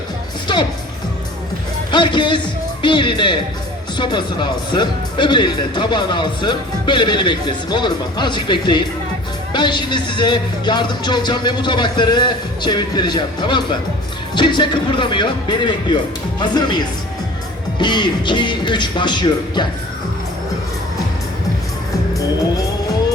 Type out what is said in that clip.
Stop. Herkes bir eline sopasını alsın, öbür eline tabağını alsın. Böyle beni beklesin, olur mu? Azıcık bekleyin. Ben şimdi size yardımcı olacağım ve bu tabakları çevirttireceğim, tamam mı? Kimse kıpırdamıyor, beni bekliyor. Hazır mıyız? 1, 2, 3, başlıyorum. Gel. Oo.